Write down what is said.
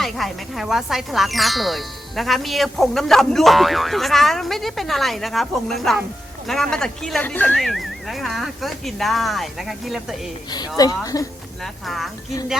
ค่ะเห็นไหมคะว่าไส้ทะลักมากเลยนะคะ มีผงดำๆด้วยนะคะ ไม่ได้เป็นอะไรนะคะ ผงดำๆนะคะมาจากขี้เล็บดิฉันเองนะคะ ก็กินได้นะคะขี้เล็บตัวเองเนาะนะคะ กินได้